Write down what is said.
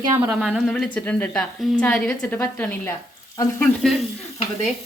Cameraman ഒന്ന് വിളിച്ചിട്ടുണ്ട് കേട്ടാ, ചാരി വെച്ചിട്ട് പറ്റണില്ല, അതുകൊണ്ട്. അപ്പൊ ദേ.